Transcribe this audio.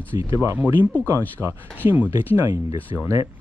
ついては、もう隣保館しか勤務できないんですよね。